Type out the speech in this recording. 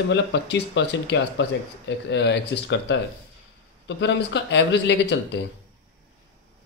मतलब 25% के आसपास एग्जिस्ट करता है। तो फिर हम इसका एवरेज लेके चलते हैं।